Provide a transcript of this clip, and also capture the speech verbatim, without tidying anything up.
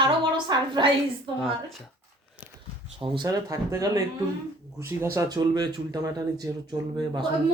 আরো বড় সারপ্রাইজ তোমার। আচ্ছা, সংসারে থাকতে গেলে একটু ঘুষি ঘাসা চলবে, চুল টানাটানি চলবে, বাসন।